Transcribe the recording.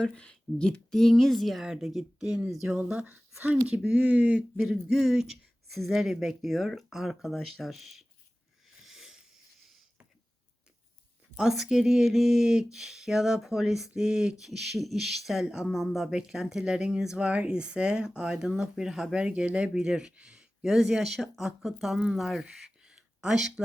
Gittiğiniz yerde, gittiğiniz yolda sanki büyük bir güç sizleri bekliyor arkadaşlar. Askeriyelik ya da polislik, işsel anlamda beklentileriniz var ise aydınlık bir haber gelebilir. Gözyaşı akıtanlar, aşkla.